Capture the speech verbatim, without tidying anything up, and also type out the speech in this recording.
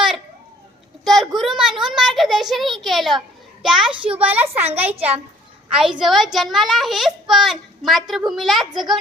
तर गुरु म्हणून मार्गदर्शनही केलं. त्या शिवबाला सांगायच्या, आईजवळ जन्माला आहेस, पण मातृभूमीला जगवण्यात.